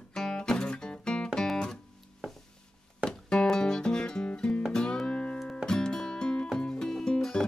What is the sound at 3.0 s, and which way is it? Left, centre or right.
Music, centre.